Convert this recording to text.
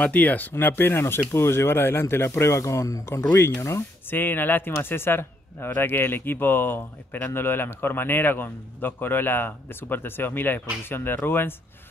Matías, una pena no se pudo llevar adelante la prueba con Rubiño, ¿no? Sí, una lástima, César. La verdad que el equipo esperándolo de la mejor manera, con dos Corolla de Super TC 2000 a disposición de Rubens.